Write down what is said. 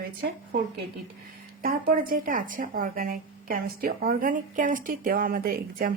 রয়েছে 4 ক্রেডিট। তারপরে যেটা আছে organic chemistry. Organic কেমিস্ট্রিতেও আমাদের এক্সাম।